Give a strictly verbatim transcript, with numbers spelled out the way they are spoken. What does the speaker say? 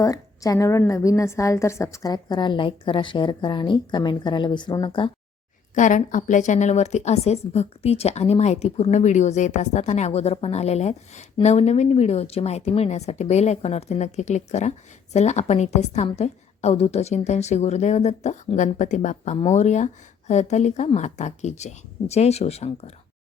तर चॅनलवर नवीन असाल तर सबस्क्राईब करा, लाईक करा, शेअर करा आणि कमेंट करायला विसरू नका, कारण आपल्या चॅनलवरती असेच भक्तीचे आणि माहितीपूर्ण व्हिडिओज येत असतात आणि अगोदर पण आलेले आहेत. नवनवीन व्हिडिओची माहिती मिळण्यासाठी बेल आयकॉनवरती नक्की क्लिक करा. चला, आपण इथेच थांबतोय. अवधूत चिंतन श्री गुरुदेव दत्त, गणपती बाप्पा मोरया, हरतालिका माता की जय. जय शिवशंकर.